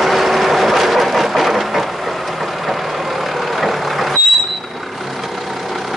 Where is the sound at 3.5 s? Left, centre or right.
Centre.